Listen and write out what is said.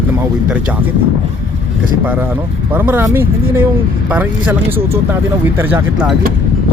Ng mga winter jacket eh. Kasi para ano, para marami, hindi na yung para isa lang yung suot-suot natin ng winter jacket lagi.